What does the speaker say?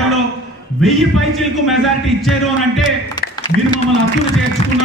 1000 పైచీలకు మెజారిటీ ఇచ్చారు అని అంటే మీరు మమ్మల్ని హక్కును చేర్చుకున్నారు.